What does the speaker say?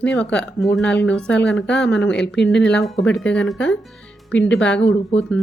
ఒక 3-4 నిమిషాలు కనుక మనం పిండిని ఇలా ఉక్కబెడితే కనుక పిండి బాగా ఉడికిపోతుంది.